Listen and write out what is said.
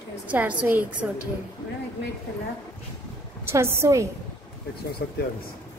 401 128. Madam, એક minute પહેલાં. 601. 127.